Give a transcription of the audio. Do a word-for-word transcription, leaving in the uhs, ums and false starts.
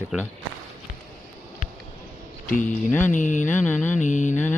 ఇక్కడ. టీనా నీనా నా నీనా.